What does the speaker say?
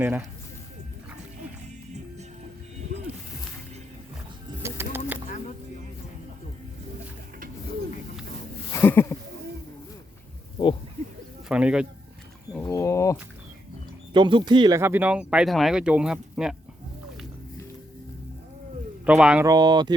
เลยนะ โอ้ ฝั่งนี้ก็ โอ้ จมทุกที่เลยครับพี่น้องไปทางไหนก็จมครับ เนี่ย ระหว่างรอที่